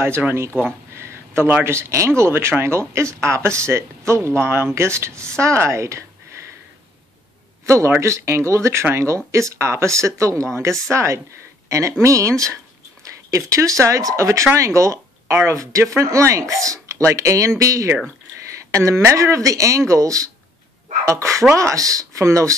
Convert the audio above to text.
Sides are unequal. The largest angle of a triangle is opposite the longest side. The largest angle of the triangle is opposite the longest side. And it means if two sides of a triangle are of different lengths, like A and B here, and the measure of the angles across from those